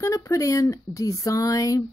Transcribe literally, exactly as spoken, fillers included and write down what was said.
Gonna put in design.